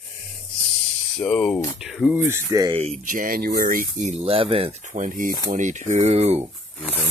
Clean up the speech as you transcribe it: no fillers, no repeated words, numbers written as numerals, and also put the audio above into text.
So, Tuesday, January 11th, 2022. Here's our